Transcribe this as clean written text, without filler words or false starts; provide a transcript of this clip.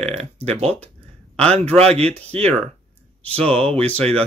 bot and drag it here. So we say that